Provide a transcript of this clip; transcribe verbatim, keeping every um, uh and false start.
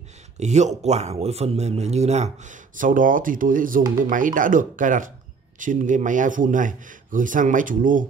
cái hiệu quả của cái phần mềm này như nào. Sau đó thì tôi sẽ dùng cái máy đã được cài đặt trên cái máy iPhone này gửi sang máy chủ lô.